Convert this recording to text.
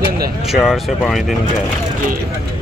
4 से 5 दिन का है। जी।